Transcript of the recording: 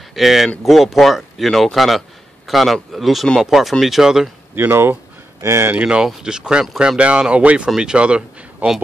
And go apart, you know, kind of loosen them apart from each other, you know, and, you know, just cramp down away from each other on.